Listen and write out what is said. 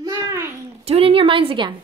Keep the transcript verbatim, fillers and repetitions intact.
Mine. Do it in your minds again.